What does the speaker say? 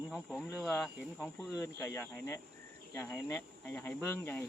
ของผมหรือว่าเห็นของผู้อื่นก็อยากให้เบิ่งอยากให้